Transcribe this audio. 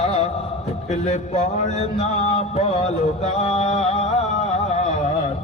দেখলে পড়ে না পলকার।